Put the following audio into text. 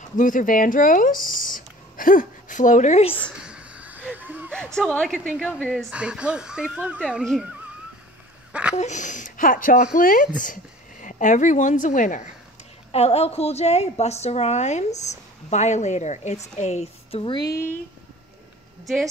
Luther Vandross, Floaters. So all I could think of is they float down here. Hot Chocolate, Everyone's a Winner. LL Cool J, Busta Rhymes, Violator. It's a 3-disc.